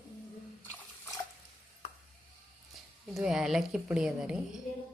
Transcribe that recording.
ಇದು ಏಲಕ್ಕಿ ಪುಡಿ ಅದ ರೀ.